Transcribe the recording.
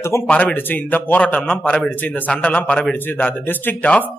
பரவிடுச்சு, இந்த போராட்டம்லாம் பரவிடுச்சு, இந்த சண்டைலாம் பரவிடுச்சு. The district of.